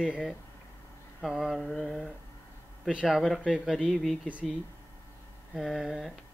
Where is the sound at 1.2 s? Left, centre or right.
Centre.